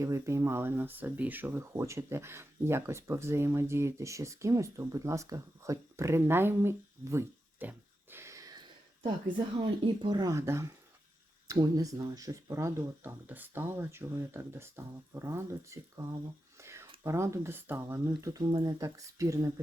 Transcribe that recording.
Ви піймали на собі, що ви хочете якось повзаємодіяти ще з кимось, то, будь ласка, хоч принаймні вийдьте. Так, і порада. Ой, не знаю, щось пораду отак достала. Чого я так достала? Пораду цікаво. Пораду достала. Ну, тут у мене так спірне.